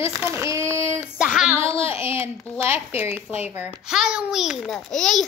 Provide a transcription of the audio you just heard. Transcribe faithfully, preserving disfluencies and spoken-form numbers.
This one is The vanilla and blackberry flavor. Halloween. It is.